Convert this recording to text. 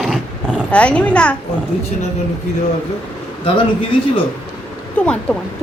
এই নিবি না। ও দিচ্ছে না কেন? লুকিয়ে দেওয়া? দাদা লুকিয়ে দিয়েছিল। তোমার।